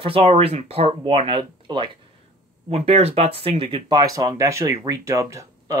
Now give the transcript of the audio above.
For some reason, part one, like, when Bear's about to sing the goodbye song, they actually redubbed